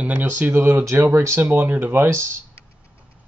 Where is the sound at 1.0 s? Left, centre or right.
Right.